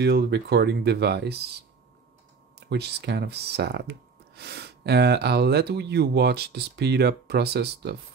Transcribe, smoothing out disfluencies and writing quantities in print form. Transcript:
Recording device, which is kind of sad. I'll let you watch the speed up process of